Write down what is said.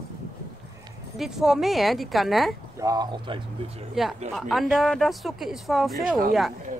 Dit voor meer, die kan, hè? Ja, altijd. Want dit, Ja, dat is meer, ander dat stukje is voor meer veel, ja. schaduw.